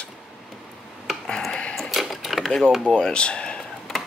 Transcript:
The big old boys.